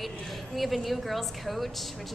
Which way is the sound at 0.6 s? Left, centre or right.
Centre.